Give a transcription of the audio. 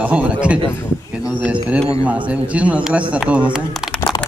Obra, que nos esperemos más, ¿eh? Muchísimas gracias a todos, ¿eh?